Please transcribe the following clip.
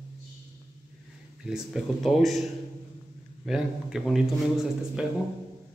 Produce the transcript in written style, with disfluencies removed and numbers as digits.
El espejo touch. Vean qué bonito, amigos, este espejo.